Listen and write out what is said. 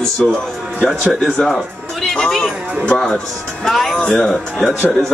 So y'all check this out. Who did the beat? Vibes. Vibes? Yeah, y'all check this